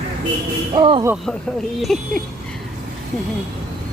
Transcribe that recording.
Oh.